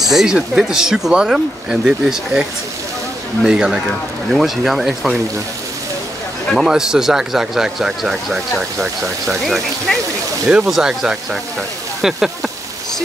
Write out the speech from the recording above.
Dit is super warm en dit is echt mega lekker. Jongens, hier gaan we echt van genieten. Mama is zaken, zaken, zaken, zaken, zaken, zaken, zaken, zaken, zaken, zaken, zaken. Heel veel zaken, zaken, zaken, zaken.